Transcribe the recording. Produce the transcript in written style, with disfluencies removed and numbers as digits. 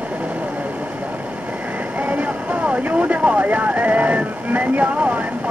Jaha, jo det har jag. Men jag har en